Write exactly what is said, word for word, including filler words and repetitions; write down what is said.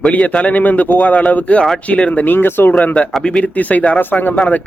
வெளியே தலை நிமிர்ந்து போகாத அளவுக்கு ஆட்சியில் இருந்த நீங்க சொல்ற அந்த அபிவிருத்தி செய்த அரசாங்கம் தான் அதை.